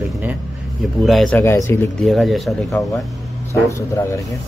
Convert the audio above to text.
लिखने हैं। ये पूरा ऐसा का ऐसे ही लिख दिएगा जैसा लिखा हुआ है, साफ सुथरा करके।